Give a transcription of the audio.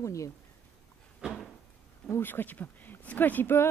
On you. Oh, scratchy bum. Scratchy bum.